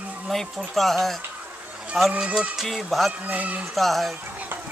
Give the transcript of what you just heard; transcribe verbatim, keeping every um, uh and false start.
नहीं पुरता है और रोटी भात नहीं मिलता है।